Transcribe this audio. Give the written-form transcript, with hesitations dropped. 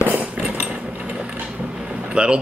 That'll